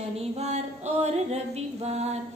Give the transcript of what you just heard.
शनिवार और रविवार।